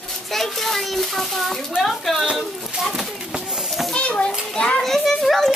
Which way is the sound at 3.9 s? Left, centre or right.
Left.